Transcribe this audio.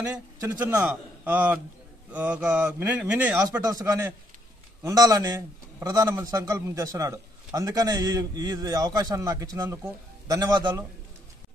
చిన్న చిన్న mini hospitals కానీ ఉండాలని ప్రధానమంత్రి సంకల్పం చేస్తున్నాడు. అందుకనే ఈ అవకాశాన్ని నాకు ఇచ్చినందుకు ధన్యవాదాలు.